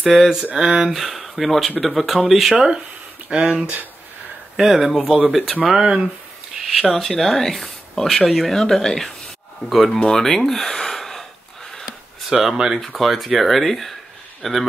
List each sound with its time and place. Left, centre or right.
0.0 s speech: centre
0.6 s speech: centre
3.3 s speech: right
4.6 s speech: centre
5.8 s speech: centre
6.6 s speech: centre
11.8 s a sound: centre
12.7 s a man's voice: centre